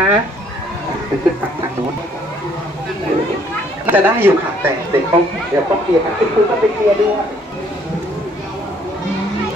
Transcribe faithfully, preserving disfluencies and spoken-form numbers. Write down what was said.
ไปขึ้นฝั่งทางโน้น จะได้อยู่ค่ะแต่เด็กเขาเดี๋ยวก็เคลียร์กันคุณครูก็ไปเคลียร์ด้วย